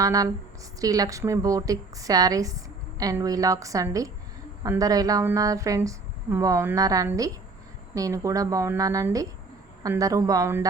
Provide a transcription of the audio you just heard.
Channel Sri Lakshmi boutique sarees and vlogs అండి. అందరూ ఎలా ఉన్నారు ఫ్రెండ్స్? బాగున్నారా అండి? నేను కూడా బాగున్నానండి. అందరూ బాగుండాలి.